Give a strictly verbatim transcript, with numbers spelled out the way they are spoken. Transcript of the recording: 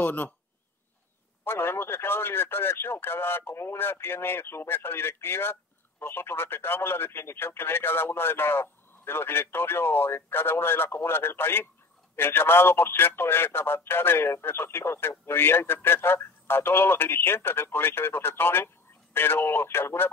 O no? Bueno, hemos dejado libertad de acción. Cada comuna tiene su mesa directiva. Nosotros respetamos la definición que dé cada una de, las de los directorios en cada una de las comunas del país. El llamado, por cierto, es a marchar, eh, eso sí, con seguridad y certeza, a todos los dirigentes del Colegio de Profesores, pero si alguna